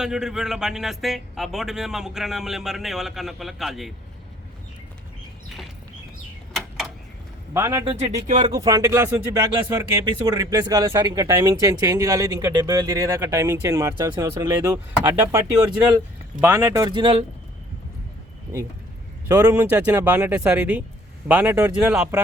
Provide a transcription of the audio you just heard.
చూడు, వీడియోలో బండి నచ్చితే ఆ బోర్డు మీద మా ముగ్గురు నెంబర్ ఉన్నాయి, ఎవరికన్నా ఒకళ్ళకి కాల్ చేయండి. బానట్ నుంచి డిక్కి వరకు, ఫ్రంట్ గ్లాస్ నుంచి బ్యాక్ గ్లాస్ వరకు ఏ పీస్ కూడా రిప్లేస్ కాలేదు సార్. ఇంకా timing chain change కాలేదు. ఇంకా 70,000 తిరిగేదాకా టైమింగ్ చైన్ మార్చాల్సిన అవసరం లేదు. అడ్డపట్టి original, bonnet original, showroom నుంచి వచ్చిన బానటే సార్ ఇది. Bonnet original, apron.